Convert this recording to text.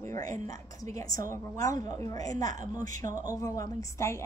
We were in that, because we get so overwhelmed, but we were in that emotional, overwhelming state.